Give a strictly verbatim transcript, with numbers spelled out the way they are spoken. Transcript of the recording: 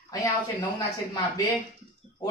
અહીંયા આવશે નવ ના છેદમાં બે.